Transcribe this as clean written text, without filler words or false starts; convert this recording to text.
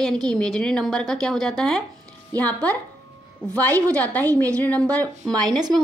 यानी कि imaginary number का क्या हो जाता है, यहाँ पर y हो जाता है, imaginary number minus में।